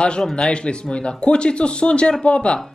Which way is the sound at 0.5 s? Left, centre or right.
Left.